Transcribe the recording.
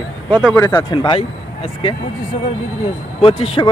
কত করে চাচ্ছেন ভাই আজকে? 2500 করে বিক্রি হয়েছে। 2500।